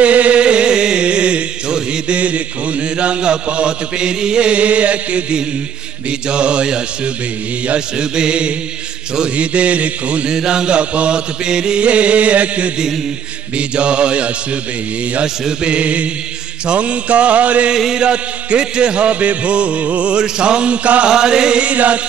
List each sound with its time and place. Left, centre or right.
0.0 s music: right
2.1 s a man's voice: right
6.0 s music: right
9.3 s a man's voice: right
10.3 s music: centre
11.8 s a man's voice: right
13.6 s music: right
15.6 s a man's voice: right
17.7 s chant: centre
18.0 s music: right
21.1 s music: centre
21.6 s a man's voice: right